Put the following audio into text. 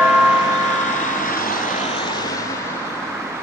(no speech)